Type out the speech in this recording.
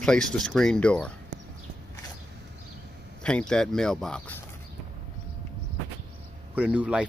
Place the screen door. Paint that mailbox. Put a new light.